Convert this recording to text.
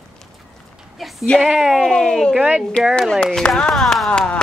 Yes. Yay! Oh, good girlie. Good job.